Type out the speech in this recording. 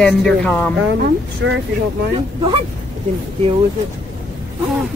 Gendercom. Sure, if you don't mind. Go ahead. I can deal with it.